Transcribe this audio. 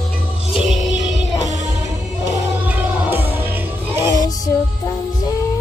Tira, deixa o.